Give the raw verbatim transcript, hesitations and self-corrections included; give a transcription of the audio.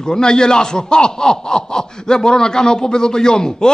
Να γελάσω. Δεν μπορώ να κάνω απόπεδο το γιο μου.